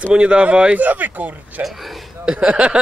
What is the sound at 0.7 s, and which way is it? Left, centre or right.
Speech, right.